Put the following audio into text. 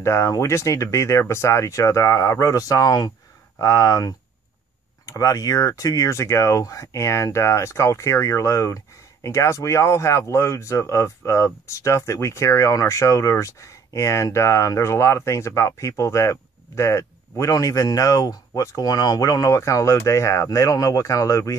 We just need to be there beside each other. I wrote a song about a year, 2 years ago, and it's called Carry Your Load. And guys, we all have loads of stuff that we carry on our shoulders. And there's a lot of things about people that we don't even know what's going on. We don't know what kind of load they have, and they don't know what kind of load we